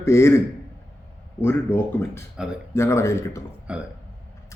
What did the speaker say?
പേരിൽ ഒരു ഡോക്യുമെന്റ് ഞങ്ങളുടെ കയ്യിൽ കിട്ടുന്നു. അതെ.